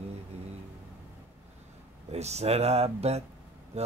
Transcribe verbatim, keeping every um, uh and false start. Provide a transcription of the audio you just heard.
They said, I bet.